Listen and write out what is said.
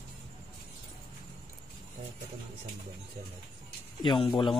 Kaya pa ito ng isang buwan, sir. Yung bola mo.